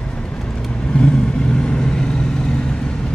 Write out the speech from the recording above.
(no speech)